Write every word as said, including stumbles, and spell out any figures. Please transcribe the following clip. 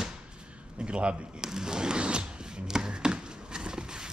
I think it'll have the insulators in here.